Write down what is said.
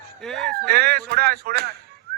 এ সরে আয়, সরে আয়।